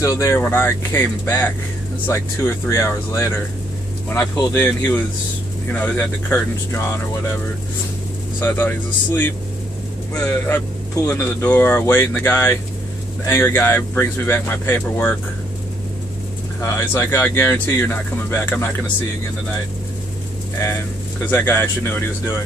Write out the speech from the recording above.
Still there when I came back. It's like 2 or 3 hours later. When I pulled in, he was, you know, he had the curtains drawn or whatever. So I thought he was asleep. But I pull into the door, I wait, and the guy, the angry guy, brings me back my paperwork. He's like, I guarantee you're not coming back. I'm not going to see you again tonight. And because that guy actually knew what he was doing.